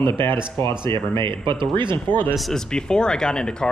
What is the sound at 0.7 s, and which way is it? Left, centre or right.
A man's voice, right.